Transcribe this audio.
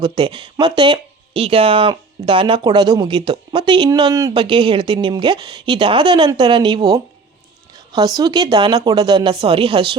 ಮತ್ತು ಈಗ ದಾನ ಕೊಡೋದು ಮುಗೀತು. ಮತ್ತು ಇನ್ನೊಂದು ಬಗ್ಗೆ ಹೇಳ್ತೀನಿ ನಿಮಗೆ. ಇದಾದ ನಂತರ ನೀವು ಹಸುಗೆ ದಾನ ಕೊಡೋದನ್ನು, ಸಾರಿ, ಹಸು.